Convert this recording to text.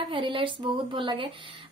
ଫେରି ଲାଇଟ୍ସ ବହୁତ ଭଲ ଲାଗେ।